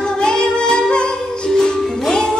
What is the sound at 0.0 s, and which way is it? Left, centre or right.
Music, centre.